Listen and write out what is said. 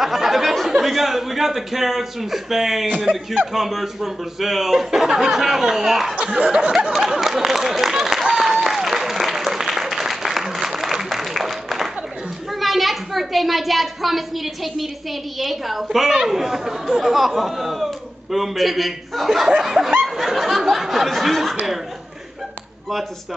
We got the carrots from Spain and the cucumbers from Brazil. We travel a lot. For my next birthday, my dad's promised me to take me to San Diego. Boom! Boom, baby. The zoo's there. Lots of stuff.